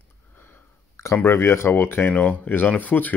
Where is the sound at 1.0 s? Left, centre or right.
Left.